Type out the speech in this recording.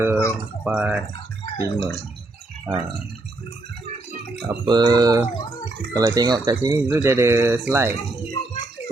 4, 5. Ha. Apa, kalau tengok kat sini dulu dia ada slide.